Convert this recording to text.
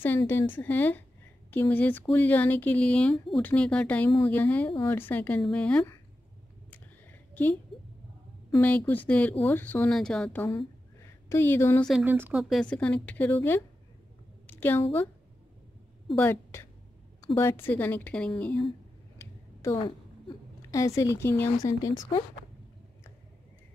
Sentence है कि मुझे स्कूल जाने के लिए उठने का टाइम हो गया है और सेकंड में है कि मैं कुछ देर और सोना चाहता हूँ। तो ये दोनों सेंटेंस को आप कैसे कनेक्ट करोगे? क्या होगा? बट से कनेक्ट करेंगे हम। तो ऐसे लिखेंगे हम सेंटेंस को।